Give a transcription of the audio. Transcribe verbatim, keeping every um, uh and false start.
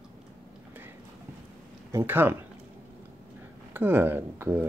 And come. Good girl.